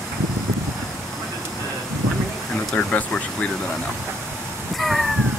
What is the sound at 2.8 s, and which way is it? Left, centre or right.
Speech, centre.